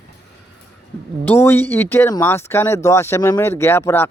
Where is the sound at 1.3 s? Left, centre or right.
Centre.